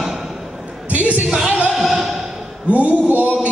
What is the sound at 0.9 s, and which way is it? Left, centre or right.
Speech, right.